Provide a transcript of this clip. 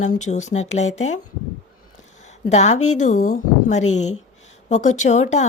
మనం చూసినట్లయితే దావీదు మరి ఒక చోట.